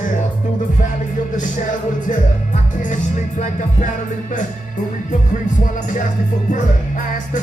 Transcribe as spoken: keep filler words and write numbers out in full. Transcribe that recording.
Walk through the valley of the shadow of death. I can't sleep like I'm battling meth. The reaper creeps while I'm gasping for breath. I ask the